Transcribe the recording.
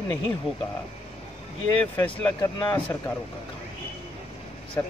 नहीं होगा, ये फैसला करना सरकारों का काम है।